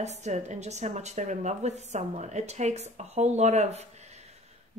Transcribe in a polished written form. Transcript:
And just how much they're in love with someone. It takes a whole lot of